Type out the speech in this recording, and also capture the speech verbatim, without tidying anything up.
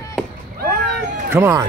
Come on.